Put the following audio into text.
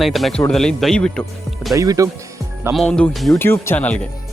ಸ್ನೇಹಿತರೆ ನೆಕ್ಸ್ಟ್ ವಿಡಿಯೋದಲ್ಲಿ. ದಯವಿಟ್ಟು ದಯವಿಟ್ಟು ನಮ್ಮ ಒಂದು ಯೂಟ್ಯೂಬ್ ಚಾನಲ್ಗೆ.